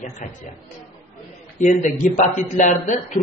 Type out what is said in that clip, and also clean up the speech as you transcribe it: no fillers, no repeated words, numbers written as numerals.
Qaytyapti. Endi gepatitlarni.